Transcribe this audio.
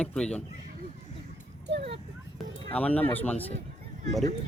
প্রয়োজন। আমার নাম ওসমান শেখ। বাড়ি?